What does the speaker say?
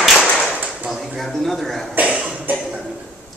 Well, he grabbed another arrow. And